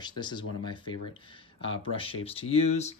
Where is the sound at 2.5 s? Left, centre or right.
Left.